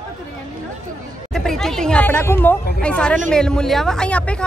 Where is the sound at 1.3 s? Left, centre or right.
Centre.